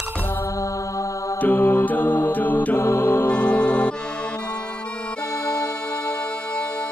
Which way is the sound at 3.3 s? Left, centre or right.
Left.